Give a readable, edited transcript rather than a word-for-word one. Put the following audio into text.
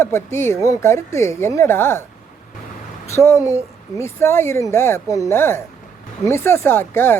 பற்றி உன் கருத்து என்னடா? சோமு, மிஸ்ஸாக இருந்த பொண்ணை மிஸ்ஸஸாக்க.